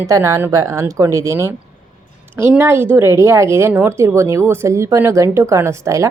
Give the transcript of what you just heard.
ಅಂತ ನಾನು ಅಂದ್ಕೊಂಡಿದ್ದೀನಿ. ಇನ್ನು ಇದು ರೆಡಿಯಾಗಿದೆ, ನೋಡ್ತಿರ್ಬೋದು ನೀವು, ಸ್ವಲ್ಪನೂ ಗಂಟು ಕಾಣಿಸ್ತಾ ಇಲ್ಲ.